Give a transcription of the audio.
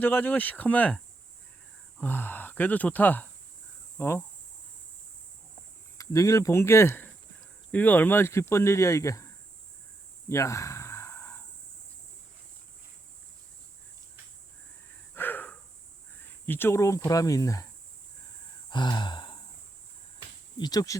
져가지고 시커매. 아, 그래도 좋다. 어? 능이를 본 게 이거 얼마나 기쁜 일이야 이게. 야. 이쪽으로 온 보람이 있네. 아, 이쪽.